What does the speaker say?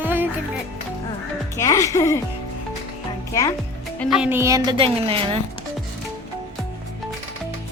Okay okay, ഇനി നീ എന്റെത് എങ്ങനെയാണ്?